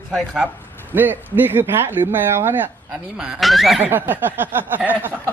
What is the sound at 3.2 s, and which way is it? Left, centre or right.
Speech, centre.